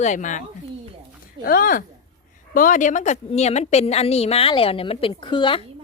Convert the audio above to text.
อยมาก ปีแล้ว เออ บ่เดี๋ยวมันก็เนี่ยมันเป็นอันนี้มาแล้วเนี่ยมันเป็นเครือ